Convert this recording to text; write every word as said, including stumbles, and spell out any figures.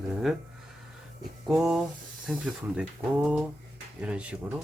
있고 생필품도 있고 이런 식으로.